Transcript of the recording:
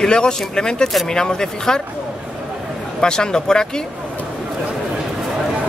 Y luego simplemente terminamos de fijar pasando por aquí.